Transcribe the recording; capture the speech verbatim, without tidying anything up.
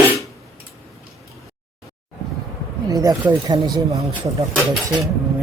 এই দেখো, এখানে সেই মাংসটা করেছে।